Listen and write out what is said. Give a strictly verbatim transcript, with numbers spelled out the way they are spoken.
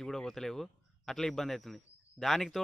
కూడా పోతలేవు. అట్లా ఇబ్బంది అవుతుంది. దానికి.